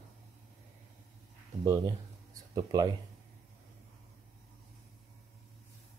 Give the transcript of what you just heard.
Tebalnya satu ply.